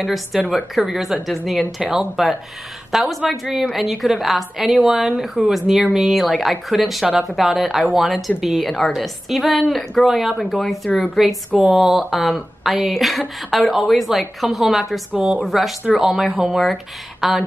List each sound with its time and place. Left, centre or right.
0.0 s a woman's voice: centre
15.1 s a woman's voice: centre
15.4 s a woman's voice: centre